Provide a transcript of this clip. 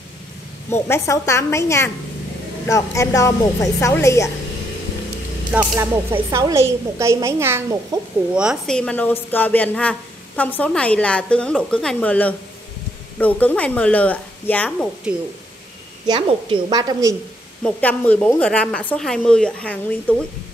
1m68 máy ngang. Đọt em đo 1,6 ly ạ. Đọt là 1,6 ly, một cây máy ngang, một khúc của Shimano Scorpion ha. Thông số này là tương ứng độ cứng NML. Độ cứng NML ạ, giá 1 triệu, giá 1.300.000, 114 g, mã số 20 ạ, hàng nguyên túi.